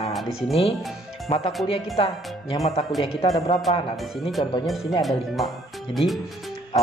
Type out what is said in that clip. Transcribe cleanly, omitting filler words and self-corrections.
Nah, di sini mata kuliah kita, ya mata kuliah kita ada berapa? Nah, di sini contohnya di sini ada 5. Jadi